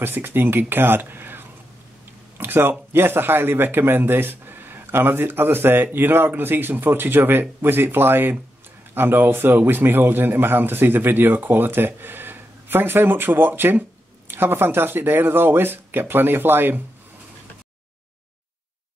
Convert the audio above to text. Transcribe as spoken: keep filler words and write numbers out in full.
A sixteen gig card. So yes, I highly recommend this, and as, as I say, you're now gonna see some footage of it with it flying and also with me holding it in my hand to see the video quality. Thanks very much for watching. Have a fantastic day, and as always, get plenty of flying.